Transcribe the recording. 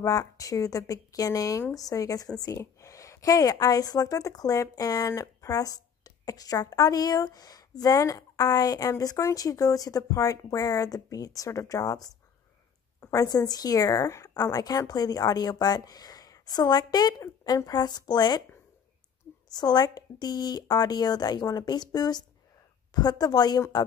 Back to the beginning so you guys can see. Okay, I selected the clip and pressed extract audio. Then I am just going to go to the part where the beat sort of drops. For instance here, I can't play the audio, but select it and press split. Select the audio that you want to bass boost, put the volume up.